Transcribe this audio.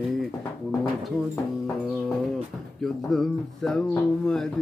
Unutuldu, gönlüm sevmedi.